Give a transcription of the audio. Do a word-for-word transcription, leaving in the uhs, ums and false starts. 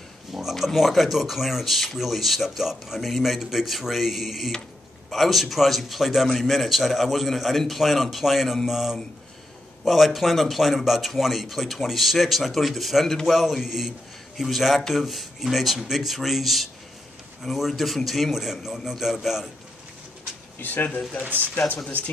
Uh, Mark, I thought Clarence really stepped up. I mean, he made the big three. He, he I was surprised he played that many minutes. I, I wasn't gonna. I didn't plan on playing him. Um, well, I planned on playing him about twenty. He played twenty-six, and I thought he defended well. He, he, he was active. He made some big threes. I mean, we're a different team with him, no, no doubt about it. You said that that's, that's what this team.